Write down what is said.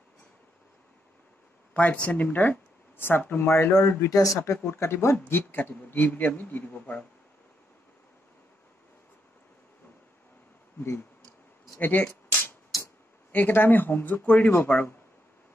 5 centimetre চাপটো মাৰিলোঁ আৰু দুইটা চাপে ক'ত কাটিব? ডিত কাটিব। ডি বুলি আমি দি দিব পাৰোঁ, ডি। এতিয়া এইকেইটা আমি সংযোগ কৰি দিব পাৰোঁ।